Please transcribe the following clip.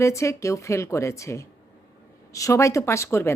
করেছে, কেউ ফেল করেছে, সবাই তো পাশ করবে।